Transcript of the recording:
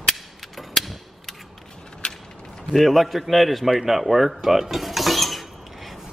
The electric igniters might not work, but.